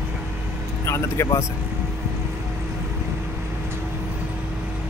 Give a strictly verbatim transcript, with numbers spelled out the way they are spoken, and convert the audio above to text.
आनंद के पास है।